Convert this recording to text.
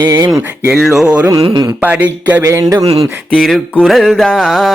எல்லோரும் படிக்க வேண்டும் திருக்குறள் தான்.